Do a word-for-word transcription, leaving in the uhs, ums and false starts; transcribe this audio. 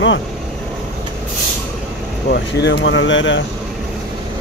On. Boy, she didn't want to let her.